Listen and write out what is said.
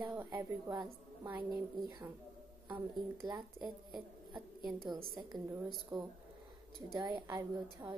Hello everyone, my name is Hằng. I'm in class 8 at Yên Thường Secondary School. Today I will tell